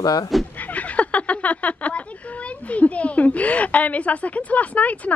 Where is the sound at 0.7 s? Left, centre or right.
Left.